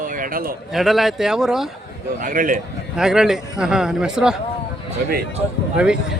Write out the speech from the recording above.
ಎಡಲು. ಎರಡಲ್ಲ ಆಯ್ತು. ಯಾವೂರು? ನಾಗರಳ್ಳಿ. ನಾಗರಳ್ಳಿ. ಹಾಂ, ನಿಮ್ಮ ಹೆಸರು? ರವಿ. ರವಿ.